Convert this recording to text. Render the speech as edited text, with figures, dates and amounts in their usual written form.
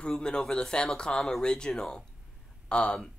Improvement over the Famicom original.